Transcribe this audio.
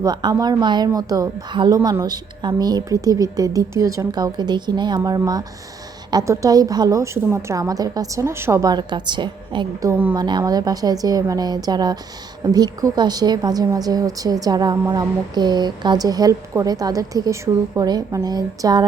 আমার মায়ের মতো ভালো মানুষ আমি এই পৃথিবীতে দ্বিতীয়জন কাউকে দেখি নাই। আমার মা এতটাই ভালো, শুধুমাত্র আমাদের কাছে না, সবার কাছে একদম। মানে আমাদের বাসায় যে মানে যারা ভিক্ষুক আসে মাঝে মাঝে হচ্ছে, যারা আমার আম্মুকে কাজে হেল্প করে তাদের থেকে শুরু করে মানে যারা।